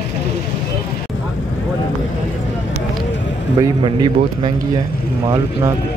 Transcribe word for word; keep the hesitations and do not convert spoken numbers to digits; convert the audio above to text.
भाई मंडी बहुत महंगी है, माल उतना।